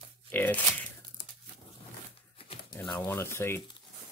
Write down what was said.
And I want to say